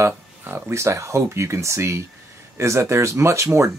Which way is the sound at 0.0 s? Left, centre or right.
Right.